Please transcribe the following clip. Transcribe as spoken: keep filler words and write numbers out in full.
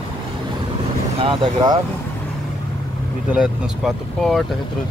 Nada grave. Vidro elétrico nas quatro portas, retro.